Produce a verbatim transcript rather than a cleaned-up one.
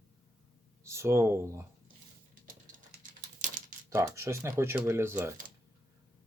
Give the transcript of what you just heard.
Соло. Так, щось не хоче вилізати.